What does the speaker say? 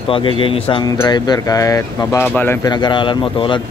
Pagiging isang driver kahit mababa lang pinag-aralan mo, tulad.